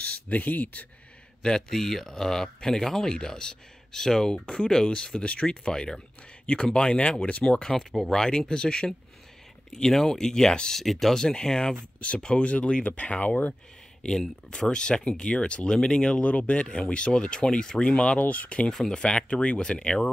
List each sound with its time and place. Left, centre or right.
0.0 s speech: left
1.4 s speech: centre
14.0 s speech: centre
18.2 s speech: left
18.7 s speech: centre